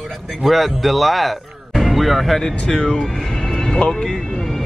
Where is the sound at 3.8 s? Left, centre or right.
Left.